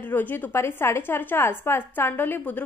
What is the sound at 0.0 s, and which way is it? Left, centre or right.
A woman's voice, left.